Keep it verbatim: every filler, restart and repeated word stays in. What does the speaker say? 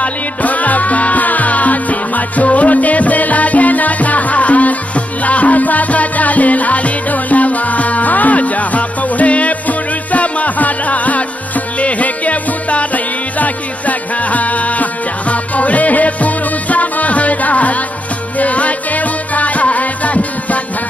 लाली ढोलवा। जेमा छोटे से लागे ना कहार, लाहसा सजाले लाली ढोलवा। हाँ, जहाँ पौड़े पुरुष महाराज लेह के उतारई रही सखा। जहाँ पौड़े है पुरुष महाराज लेके उतारे रही सखा।